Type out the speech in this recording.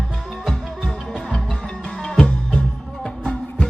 (no speech)